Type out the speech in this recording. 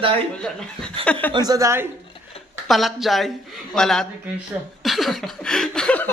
Day? Unsa day? Palat jay? Palat.